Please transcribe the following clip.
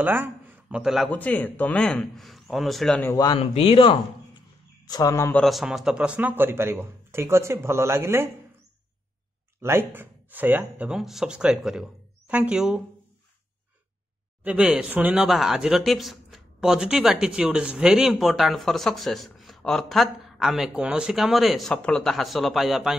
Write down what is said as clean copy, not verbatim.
ମୋତେ ଲାଗୁଛି ତୁମେ ଅନୁଶୀଳନୀ 1Bର 6 ନମ୍ବରର ସମସ୍ତ ପ୍ରଶ୍ନ କରିପାରିବ। ଠିକ୍ ଅଛି, ଭଲ ଲାଗିଲେ ଲାଇକ୍, ସେୟାର ଏବଂ ସବସ୍କ୍ରାଇବ୍ କରିବ। Thank you. ତେବେ ଶୁଣିନେବା ଆଜିର tips. Positive attitude is very important for success. ଅର୍ଥାତ୍ ଆମେ କୌଣସି କାମରେ ସଫଳତା ହାସଲ ପାଇବା ପାଇଁ।